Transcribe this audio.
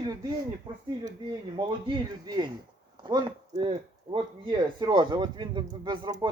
Людині, простій людині, молодій людині. Вон, от є Сережа, от він без роботи.